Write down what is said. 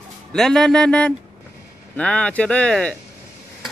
Lên lên lên lên. Nào, trượt đây.